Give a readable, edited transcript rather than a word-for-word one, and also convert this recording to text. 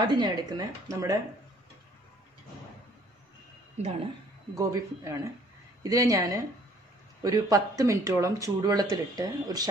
ആദ്യം ഞാൻ എടുക്കുന്നത് നമ്മുടെ ഇതാണ് ഗോബി ആണ്. ഇതിനെ ഞാൻ ഒരു 10 മിനിറ്റോളം ചൂടുവെള്ളത്തിലിട്ട് ഒരു